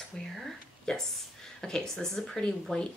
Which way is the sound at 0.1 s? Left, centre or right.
Centre.